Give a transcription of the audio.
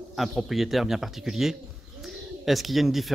Un propriétaire bien particulier. Est-ce qu'il y a une différence?